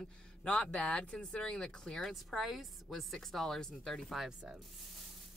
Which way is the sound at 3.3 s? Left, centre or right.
Centre.